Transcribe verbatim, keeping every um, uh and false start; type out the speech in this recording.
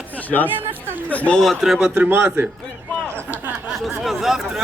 Щас. Слово треба тримати. Що сказав, треба.